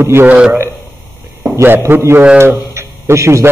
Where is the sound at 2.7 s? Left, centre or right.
Right.